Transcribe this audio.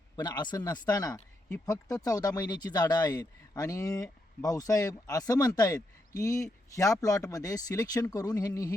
पण असं नसताना ही फक्त 14 महिन्याची झाडं आहेत आणि भाऊसाहेब असं म्हणतायत की ह्या प्लॉटमध्ये सिलेक्शन करून ह्यांनी ही.